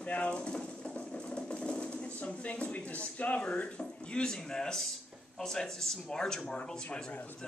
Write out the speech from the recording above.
Now, some things we've discovered using this. Also, I had just some larger marbles, might as well put them.